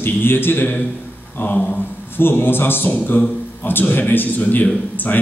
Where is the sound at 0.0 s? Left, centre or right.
Left.